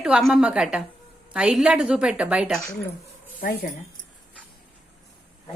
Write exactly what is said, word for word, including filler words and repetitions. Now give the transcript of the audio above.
అమ్మమ్మ కట ఆ ఇల్లాట చూపెట్ట బయట. బయటనా?